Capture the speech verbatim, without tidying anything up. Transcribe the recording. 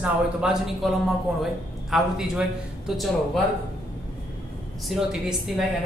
ના હોય તો બાજુની કોલમમાં કોણ હોય? આવૃત્તિ જ હોય. તો ચલો, વર્ગ ઝીરો થી વીસ થી લઈ અને.